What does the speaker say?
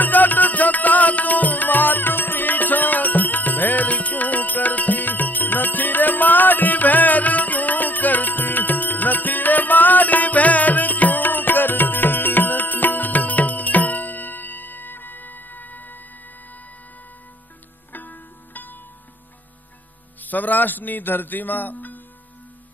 પ્રગટ છતાં તું માત પીઠ ભેર ક્યું કરતી નથી રે મારી, ભેર ક્યું કરતી નથી રે મારી, ભેર ક્યું કરતી નથી. સૌરાષ્ટ્રની ધરતીમાં.